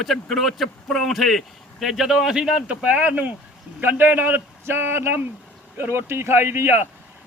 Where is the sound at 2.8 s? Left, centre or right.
Right.